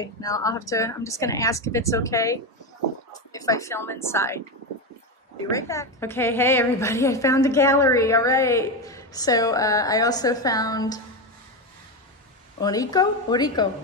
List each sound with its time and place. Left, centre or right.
0.0 s a woman's voice: centre
5.5 s a woman's voice: centre
12.5 s a woman's voice: centre